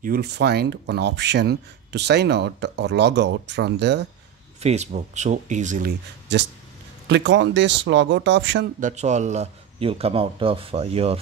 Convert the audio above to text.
You will find an option to sign out or log out from the Facebook so easily. Just click on this log out option. That's all. You'll come out of your